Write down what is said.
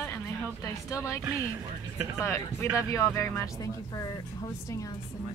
And they hope they still like me. But we love you all very much. Thank you for hosting us and